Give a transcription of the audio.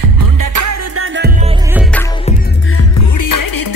منڈا کردا نہ۔